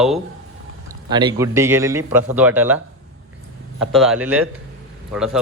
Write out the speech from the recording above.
भाऊ आणि गुड्डी गेलेली प्रसाद वाटायला, आत्ताच आलेले आहेत. थोडासा.